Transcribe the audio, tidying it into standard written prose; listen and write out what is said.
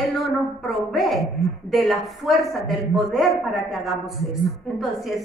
Él no nos provee de la fuerza, del poder para que hagamos eso. Entonces,